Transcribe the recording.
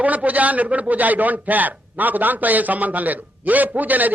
సగుణ పూజ, నిర్గుణ పూజ, I don't care. నాకు దాంతో ఏం సంబంధం లేదు. ఏ పూజ అనేది.